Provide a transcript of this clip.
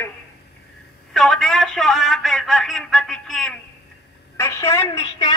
שורדי השואה ואזרחים ותיקים, בשם משטרת